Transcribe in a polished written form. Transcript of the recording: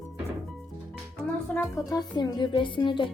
Ondan sonra potasyum gübresini.